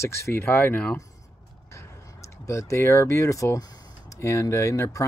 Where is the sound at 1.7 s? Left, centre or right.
Left.